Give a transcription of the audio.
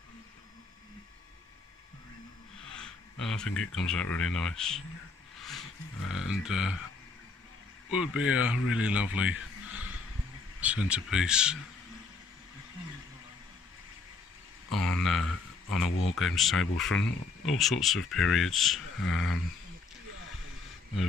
And I think it comes out really nice, and would be a really lovely centerpiece on a war games table from all sorts of periods.